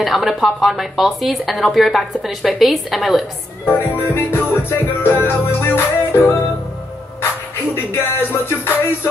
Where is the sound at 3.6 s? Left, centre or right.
Left.